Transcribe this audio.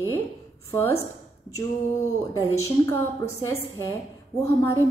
First जो digestion का process है वो हमारे।